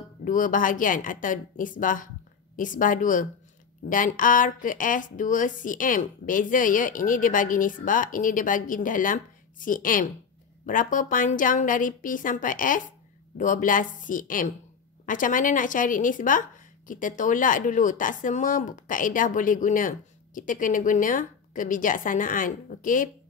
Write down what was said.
Dua bahagian atau nisbah 2. Dan R ke S 2 cm. Beza ya, ini dia bagi nisbah, ini dia bagi dalam cm. Berapa panjang dari P sampai S? 12 cm. Macam mana nak cari nisbah? Kita tolak dulu. Tak semua kaedah boleh guna. Kita kena guna kebijaksanaan. Okey.